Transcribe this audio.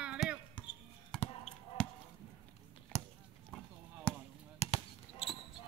6。